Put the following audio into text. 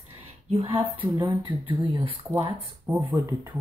You have to learn to do your squats over the